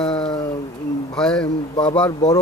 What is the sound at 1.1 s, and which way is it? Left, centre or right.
Speech, centre.